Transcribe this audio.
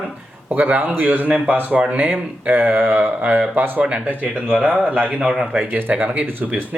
ఒక wrong user name పాస్వర్డ్ని enter చేయడం ద్వారా లాగిన్ అవ్వడానికి ట్రై చేస్తే కనుక ఇది చూపిస్తుంది.